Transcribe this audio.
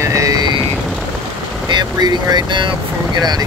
A amp reading right now before we get out of